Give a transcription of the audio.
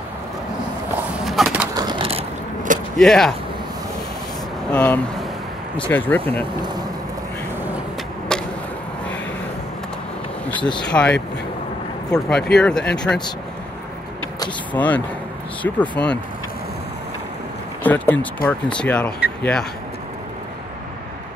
Yeah. This guy's ripping it. There's this high quarter pipe here, the entrance. Just fun, super fun. Judkins Park in Seattle. Yeah.